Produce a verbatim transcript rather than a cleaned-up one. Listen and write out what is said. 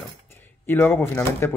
Y luego, pues finalmente, pues,